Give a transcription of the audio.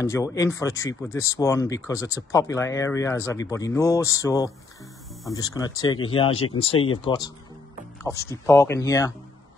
And you're in for a treat with this one because it's a popular area, as everybody knows. So I'm just going to take you here. As you can see, you've got off-street parking here.